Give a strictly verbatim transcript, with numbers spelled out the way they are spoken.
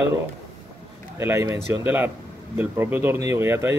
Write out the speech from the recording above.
De la dimensión de la, del propio tornillo que ya trae.